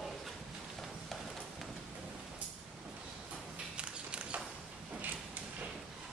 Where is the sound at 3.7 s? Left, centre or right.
Right.